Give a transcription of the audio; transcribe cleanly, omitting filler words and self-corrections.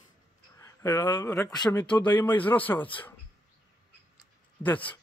Rekoše mi to da ima iz Rosavaca. Deca.